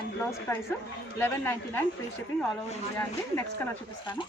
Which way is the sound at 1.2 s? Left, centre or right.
Centre.